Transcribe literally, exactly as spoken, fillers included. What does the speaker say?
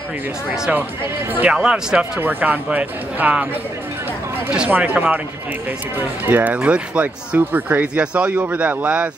Previously. So yeah, a lot of stuff to work on, but um, just want to come out and compete basically. Yeah, it looks like super crazy. I saw you over that last